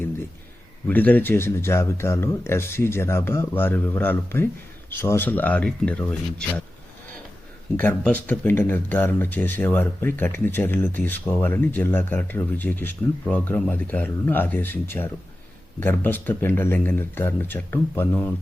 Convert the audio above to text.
విడుదల చేసిన జాబితాలో ఎస్సీ జనాభా, వారి వివరాలపై సోషల్ ఆడిట్ నిర్వహించారు. గర్భస్థ పిండ నిర్ధారణ చేసేవారిపై కఠిన చర్యలు తీసుకోవాలని జిల్లా కలెక్టర్ విజయకృష్ణన్ ప్రోగ్రాం అధికారులను ఆదేశించారు. గర్భస్థ పిండ లింగ నిర్ధారణ చట్టం 19.